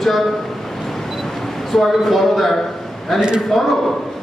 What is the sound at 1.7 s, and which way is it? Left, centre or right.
A man's voice, centre.